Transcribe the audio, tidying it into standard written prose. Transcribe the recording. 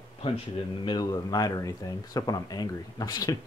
Punch it in the middle of the night or anything, except when I'm angry. No, I'm just kidding.